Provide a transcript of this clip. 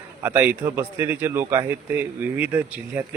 आता इथं बसलेले जे लोक आहेत ते विविध जिल्ह्यातले.